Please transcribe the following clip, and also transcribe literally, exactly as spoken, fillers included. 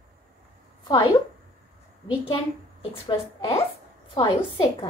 five we can express as five seconds.